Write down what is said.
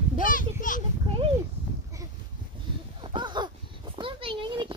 Don't kick in the face. Oh, slipping. I'm gonna.